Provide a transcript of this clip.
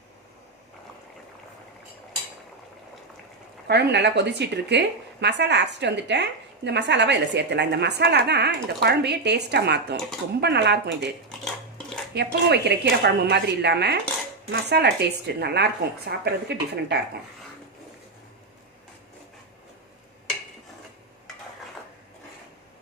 குழம்பு நல்லா கொதிச்சிட்டு இருக்கு. மசாலா அரைச்சிட்டு வந்துட்டேன். இந்த மசாலாவை இதில் சேர்த்துலாம். இந்த மசாலா தான் இந்த குழம்பையே டேஸ்ட்டாக மாற்றும். ரொம்ப நல்லாயிருக்கும் இது. எப்பவும் வைக்கிற கீரை குழம்பு மாதிரி இல்லாமல் மசாலா டேஸ்ட்டு நல்லாயிருக்கும். சாப்பிட்றதுக்கு டிஃப்ரெண்ட்டாக இருக்கும்.